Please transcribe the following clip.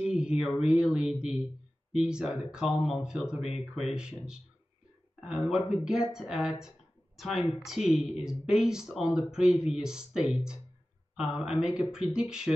Here really these are the Kalman filtering equations. And what we get at time t is based on the previous state. I make a prediction.